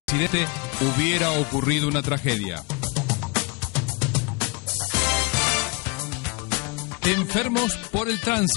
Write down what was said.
Accidente hubiera ocurrido una tragedia. Enfermos por el tránsito.